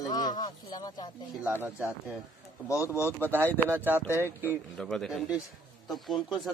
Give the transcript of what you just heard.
हाँ, खिलाना चाहते हैं। खिलाना चाहते हैं। तो बहुत बहुत बधाई देना चाहते हैं कि MD तो कौन कौन सा।